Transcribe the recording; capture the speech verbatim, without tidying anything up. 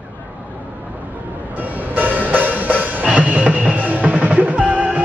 (no speech)